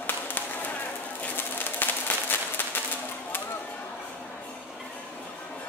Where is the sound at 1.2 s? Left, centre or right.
Left.